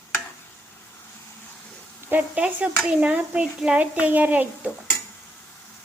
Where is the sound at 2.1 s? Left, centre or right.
Centre.